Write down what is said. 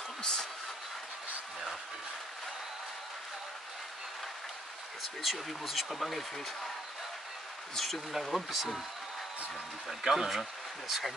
Rums. Das ist nervig. Jetzt weiß ich ja, wie man sich beim Angeln fühlt. Das ist stundenlang rum bisschen. Das machen die dann gerne, ne? Das kann.